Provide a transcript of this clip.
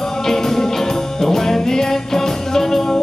Me. When the end comes, I know.